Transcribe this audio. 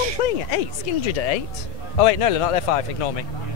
Playing at 8. Skindred at 8. Oh wait, no, they're not. They're 5. Ignore me.